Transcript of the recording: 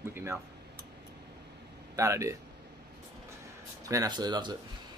With your mouth. Bad idea. This man absolutely loves it.